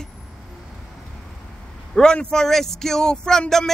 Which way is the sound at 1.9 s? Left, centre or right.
Centre.